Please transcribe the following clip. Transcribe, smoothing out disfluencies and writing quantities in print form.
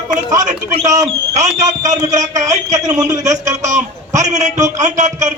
సాధించుకుంటాం. Contract కార్మికుల యొక్క ఐక్యతను ముందుకు తీసుకెళ్తాం. పర్మనెంట్ కాంట్రాక్ట్ కార్మికులు.